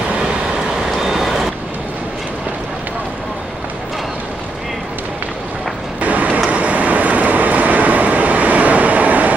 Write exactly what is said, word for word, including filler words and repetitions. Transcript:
(no speech)